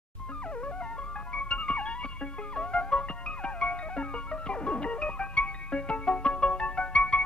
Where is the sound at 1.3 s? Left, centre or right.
Left.